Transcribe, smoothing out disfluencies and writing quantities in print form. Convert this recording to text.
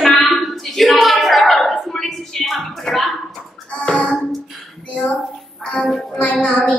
Mom, did you not give her a hug this morning so she didn't help you put it on? No. My mommy.